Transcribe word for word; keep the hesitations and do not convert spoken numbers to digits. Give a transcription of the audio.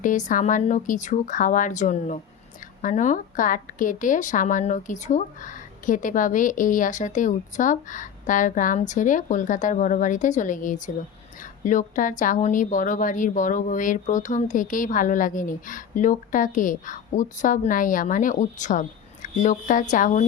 সামান্য কিছু খাওয়ার জন্য, মানে কাঠ কেটে সামান্য কিছু খেতে পাবে এই আশাতে উৎসব তার গ্রাম ছেড়ে কলকাতার বড় বাড়িতে চলে গিয়েছিল। লোকটার চাহনি বড় বাড়ির বড় বউয়ের প্রথম থেকেই ভালো লাগেনি। লোকটাকে উৎসব নাইয়া মানে উৎসব। লোকটার চাহনি।